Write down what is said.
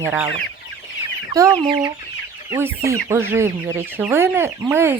Мінерали. Тому усі поживні речовини ми